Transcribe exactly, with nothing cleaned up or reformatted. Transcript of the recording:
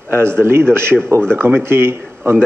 As the leadership of the Committee on the